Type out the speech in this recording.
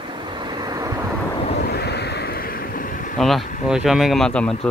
好了，我下面个嘛咱们。